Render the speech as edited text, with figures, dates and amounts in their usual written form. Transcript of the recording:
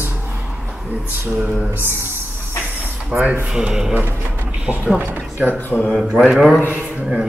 It's 5 porter, 4 driver. And